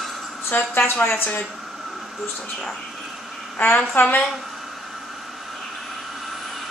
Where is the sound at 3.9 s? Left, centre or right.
Left.